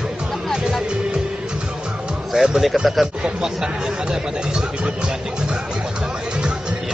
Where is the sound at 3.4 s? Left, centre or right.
Centre.